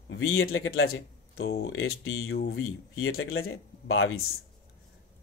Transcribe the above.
વી એટલે કેટલા છે? તો STUV, વી એટલે કેટલા છે? 22.